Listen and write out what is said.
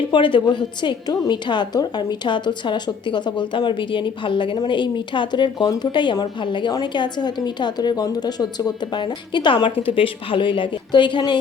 এরপরে দেবো হচ্ছে একটু মিঠা আতর। আর মিঠা আতর ছাড়া সত্যি কথা বলতে আমার বিরিয়ানি ভাল লাগে না, মানে এই মিঠা আতরের গন্ধটাই আমার ভাল লাগে। অনেকে আছে হয়তো মিঠা আতরের গন্ধটা সহ্য করতে পারে না, কিন্তু আমার কিন্তু বেশ ভালোই লাগে। তো এখানে।